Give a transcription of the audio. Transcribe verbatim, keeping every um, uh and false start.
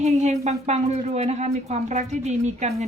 เฮงๆ ปังๆรวยๆนะคะ มีความรักที่ดีมีการเงิน